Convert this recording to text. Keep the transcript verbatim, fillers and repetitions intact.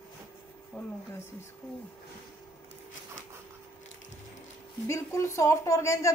खोलूं कैसे इसको, बिल्कुल सॉफ्ट ऑर्गेन्जा।